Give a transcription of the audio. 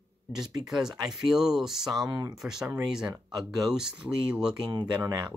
Just because I feel for some reason, a ghostly looking Venonat